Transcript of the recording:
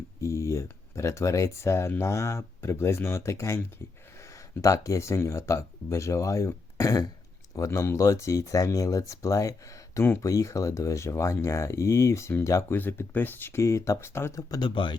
І перетворитися на приблизно отакенький. Так, я сьогодні отак виживаю в одному блоці, і це мій летсплей. Тому поїхали до виживання. І всім дякую за підписочки та поставте вподобайку.